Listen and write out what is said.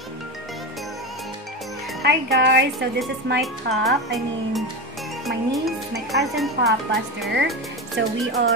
Hi guys, so this is my pup. I mean, my niece, my cousin pup, Buster. So we are